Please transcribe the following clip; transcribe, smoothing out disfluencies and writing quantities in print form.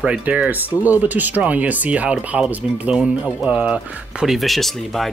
Right there, it's a little bit too strong. You can see how the polyp has been blown pretty viciously by